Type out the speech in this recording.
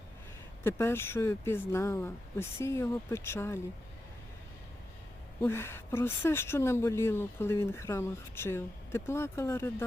Ти першою пізнала усі його печалі, про все, що наболіло, коли він в храмах вчив. Ти плакала, ридала.